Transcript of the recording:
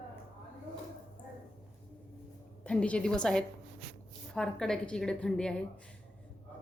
थंडीचे दिवस आहेत, फार कडाक्याची इकडे थंडी आहे.